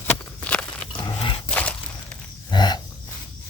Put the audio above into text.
นะ